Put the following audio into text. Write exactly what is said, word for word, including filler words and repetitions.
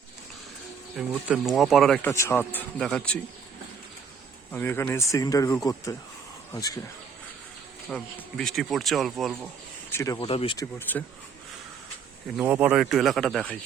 এই মুহূর্তে নোয়াপাড়ার একটা ছাদ দেখাচ্ছি। আমি এখানে এসেছি ইন্টারভিউ করতে আজকে। বৃষ্টি পড়ছে অল্প অল্প, ছিটে ফোটা বৃষ্টি পড়ছে। এই নোয়াপাড়ার একটু এলাকাটা দেখাই।